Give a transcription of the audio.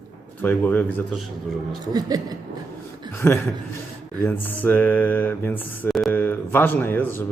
W twojej głowie widzę też jest dużo wniosków. Więc ważne jest, żeby